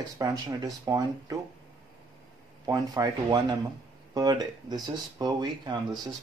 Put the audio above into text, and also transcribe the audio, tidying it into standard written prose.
Expansion, it is 0.2, 0.5 to 1 mm per day. This is per week and this is